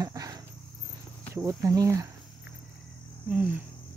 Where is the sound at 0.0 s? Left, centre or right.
Right.